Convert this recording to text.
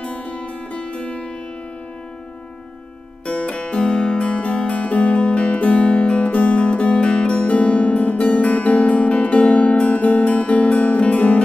(no speech)